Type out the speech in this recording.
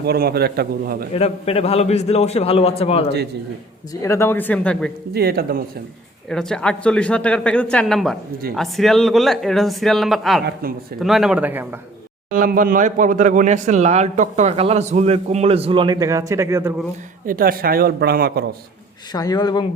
বড় মাপের একটা গরু হবে। এটা পেটে ভালো বীজ দিলে অবশ্যই ভালো বাচ্চা পাওয়া যাবে। জি জি জি। জি, এটার দামও কি সেম থাকবে? জি, এটার দাম সেম। এটা হচ্ছে 48,000 টাকার প্যাকেজের 4 নাম্বার। জি। আর সিরিয়াল করলে এটা হচ্ছে সিরিয়াল নাম্বার 8। 8 নম্বর। তো 9 নাম্বার দেখে আমরা। নাম্বার 9 পর্বতের গনে আসছেন, লাল টকটকা কালার, ঝুল কম্বলের ঝুল অনেক দেখা যাচ্ছে। এটা কি জাতের গরু? এটা সাহিওয়াল ব্রাহ্মা ক্রস। শাহিওয়াল এবং।